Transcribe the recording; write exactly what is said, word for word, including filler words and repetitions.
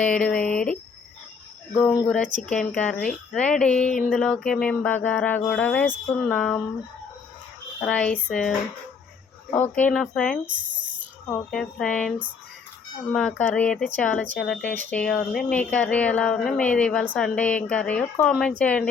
వేడి వేడి గోంగూర chicken curry ready. ఇందులోకి మేము బగారా కూడా వేసుకున్నాం, రైస్. ఓకేనా friends? Okay friends, మా కర్రీ అయితే చాలా చాలా టేస్టీగా ఉంది. మీ కర్రీ ఎలా ఉంది? మీది ఇవాళ సండే ఏం కర్రీయో కామెంట్ చేయండి.